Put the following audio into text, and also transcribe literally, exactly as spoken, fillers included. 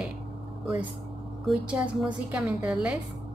¿O escuchas música mientras lees?